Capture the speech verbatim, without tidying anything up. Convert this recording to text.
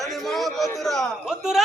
మాకొద్దురా. వద్దురా.